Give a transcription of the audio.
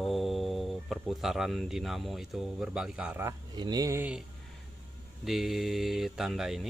Perputaran dinamo itu berbalik arah, ini di tanda ini.